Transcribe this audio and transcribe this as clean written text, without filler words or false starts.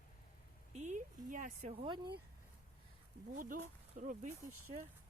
І я сьогодні буду робити ще.